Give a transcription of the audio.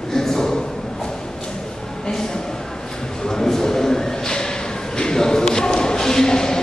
Enzo. Enzo.